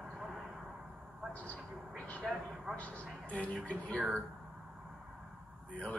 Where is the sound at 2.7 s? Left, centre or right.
Left.